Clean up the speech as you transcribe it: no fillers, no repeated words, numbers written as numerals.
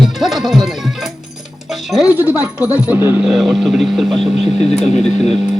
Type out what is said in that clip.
মিথ্যা কথা বলে নাই। সেই যদি বাক্য দেয়। আমাদের অর্থোপেডিক্সের পাশাপাশি ফিজিক্যাল মেডিসিনের।